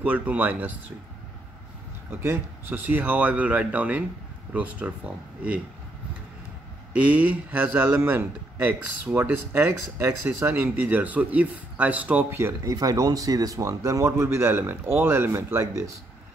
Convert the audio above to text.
Equal to minus 3. Okay, so see how I will write down in roster form. A has element x. What is x? X is an integer. So if I stop here, if I don't see this one, then what will be the element? All element like this.